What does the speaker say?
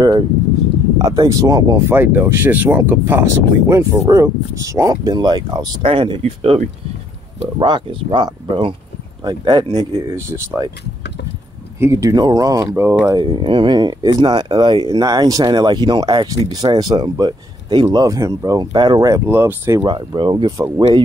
I think Swamp gonna fight though. Shit, Swamp could possibly win for real. Swamp been like outstanding, you feel me? But Rock is Rock, bro. Like that nigga is just like, he could do no wrong, bro. Like, you know what I mean? It's not like, and I ain't saying that like he don't actually be saying something, but they love him, bro. Battle rap loves Tay Roc, bro. I don't give a fuck where you